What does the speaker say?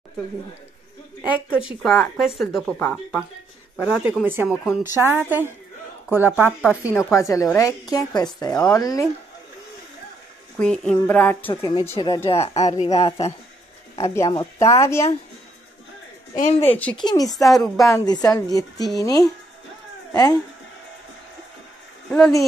Eccoci qua, questo è il dopo pappa. Guardate come siamo conciate, con la pappa fino quasi alle orecchie. Questa è Holly. Qui in braccio, che mi c'era già arrivata, abbiamo Ottavia. E invece chi mi sta rubando i salviettini? Eh? Lolì.